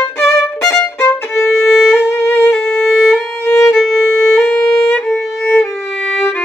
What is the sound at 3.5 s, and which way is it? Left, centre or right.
Violin, left.